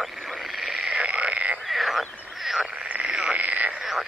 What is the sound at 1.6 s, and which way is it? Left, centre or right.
Frog, centre.